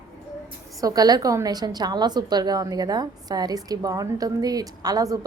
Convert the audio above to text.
So colour combination చాలా సూపర్గా ఉంది కదా, శారీస్కి బాగుంటుంది, చాలా సూపర్.